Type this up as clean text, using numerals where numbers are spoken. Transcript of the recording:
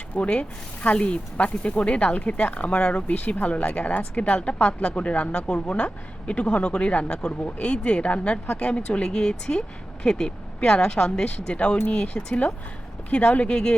করে খালি বাটিতে করে ডাল খেতে আমার আরও বেশি ভালো লাগে। আর আজকে ডালটা পাতলা করে রান্না করব না, একটু ঘন করেই রান্না করব। এই যে রান্নার ফাঁকে আমি চলে গিয়েছি খেতে, পেয়ারা সন্দেশ যেটা ও নিয়ে এসেছিল, খিদাও লেগে।